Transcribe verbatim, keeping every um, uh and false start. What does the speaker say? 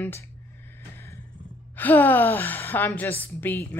I'm just beat,